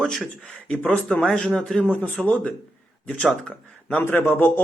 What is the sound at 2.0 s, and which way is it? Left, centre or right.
Speech, left.